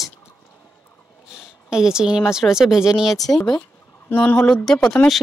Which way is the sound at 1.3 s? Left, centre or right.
Centre.